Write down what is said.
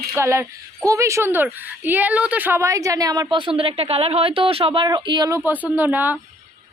Colour, খুবই সুন্দর। Yellow তো সবাই জানে আমার পছন্দের একটা কালার, হয়তো সবার ইয়েলো পছন্দ না।